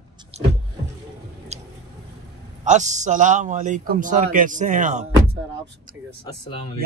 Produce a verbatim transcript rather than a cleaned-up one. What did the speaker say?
अस्सलाम वालेकुम सर, कैसे हैं आप? सर आप अस्सलाम।